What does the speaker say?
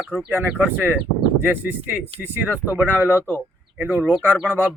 લાખ રૂપિયાને ખર્ચે જે સીસી રસ્તો બનાવેલો હતો એનું લોકાર્પણ બાપ.